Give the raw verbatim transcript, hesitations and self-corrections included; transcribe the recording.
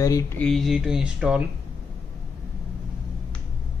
Very easy to install.